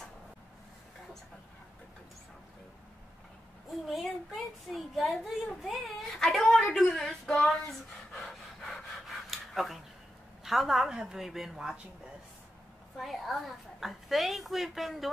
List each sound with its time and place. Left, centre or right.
3.8 s a sound: centre
8.1 s pant: centre
10.4 s a woman's voice: centre
12.9 s a woman's voice: centre